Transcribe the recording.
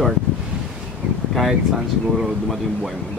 Kahit saan siguro dumating yung buhay mo.